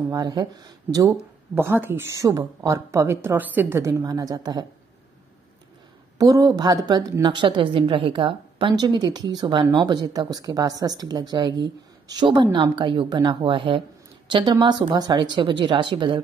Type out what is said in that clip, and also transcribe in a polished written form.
सोमवार है, जो बहुत ही शुभ और पवित्र और सिद्ध दिन माना जाता है। पूर्व भाद्रपद नक्षत्र इस दिन रहेगा। पंचमी तिथि सुबह 9 बजे तक, उसके बाद षष्ठी लग जाएगी। शोभन नाम का योग बना हुआ है। चंद्रमा सुबह 6:30 बजे राशि बदल।